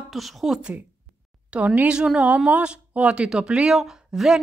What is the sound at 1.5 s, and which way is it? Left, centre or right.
Speech, right.